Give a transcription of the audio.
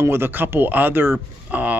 With a couple other